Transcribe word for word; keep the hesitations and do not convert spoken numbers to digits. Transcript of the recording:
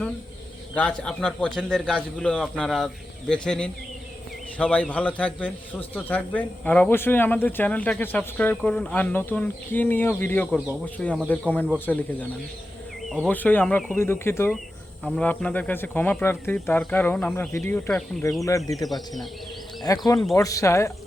গাছ আপনার পছন্দের গাছগুলো আপনারা বেছে নিন। সবাই ভালো থাকবেন, সুস্থ থাকবেন। আর অবশ্যই আমাদের চ্যানেলটাকে সাবস্ক্রাইব করুন। আর নতুন কী নিয়েও ভিডিও করব অবশ্যই আমাদের কমেন্ট বক্সে লিখে জানান। অবশ্যই আমরা খুবই দুঃখিত, আমরা আপনাদের কাছে ক্ষমা প্রার্থী, তার কারণ আমরা ভিডিওটা এখন রেগুলার দিতে পারছি না। এখন বর্ষায়।